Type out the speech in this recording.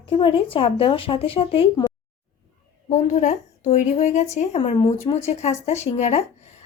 একেবারে চাপ দেওয়ার সাথে সাথেই বন্ধুরা তৈরি হয়ে গেছে আমার মুচমুচে খাস্তা সিঙ্গারা।